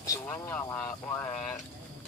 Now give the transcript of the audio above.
Chúng nó nhỏ.